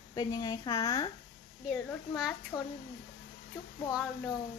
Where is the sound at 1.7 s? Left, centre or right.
Centre.